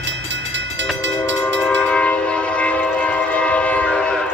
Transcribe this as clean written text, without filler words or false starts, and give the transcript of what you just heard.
(no speech)